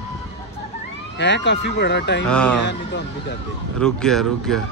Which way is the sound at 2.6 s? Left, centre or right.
Left.